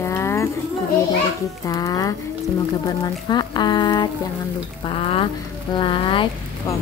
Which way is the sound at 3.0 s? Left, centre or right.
Centre.